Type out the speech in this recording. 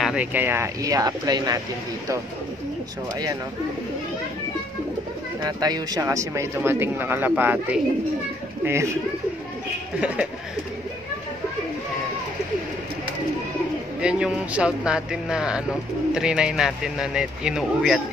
Kaya i-apply natin dito. So ayan o. Natayo siya kasi may dumating na kalapate. Ayan. Ayan. Yan yung south natin na ano, 39 natin na net, inuuwi at